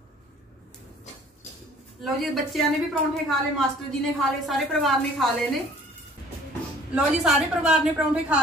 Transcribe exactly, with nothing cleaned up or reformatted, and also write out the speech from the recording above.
لو جی، بچیاں نے وی پرونٹھے کھا لئے، ماسٹر جی نے کھا لئے، سارے پریوار نے کھا لئے نیں۔ لو جی، سارے پریوار نے پرونٹھے کھا۔